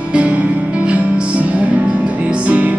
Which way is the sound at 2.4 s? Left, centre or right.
Right.